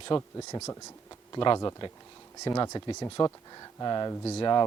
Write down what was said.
700, раз, два, три, 17 800 взяв.